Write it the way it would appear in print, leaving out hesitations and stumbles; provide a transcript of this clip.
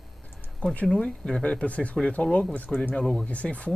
Continue, ele vai pedir para você escolher sua logo, vou escolher minha logo aqui sem fundo.